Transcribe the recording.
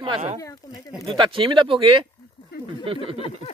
Massa. Tu tá tímida por quê?